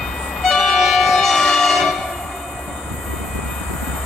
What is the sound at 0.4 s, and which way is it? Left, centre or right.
Train, centre.